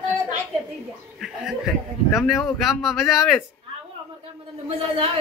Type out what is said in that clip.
તમને હું ગામમાં મજા આવે છે? મજા જ આવે.